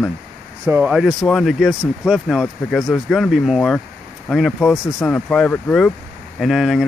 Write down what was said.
So I just wanted to give some cliff notes because there's going to be more. I'm going to post this on a private group, and then I'm going